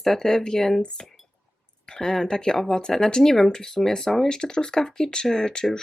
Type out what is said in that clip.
Niestety, więc takie owoce. Znaczy nie wiem, czy w sumie są jeszcze truskawki, czy już.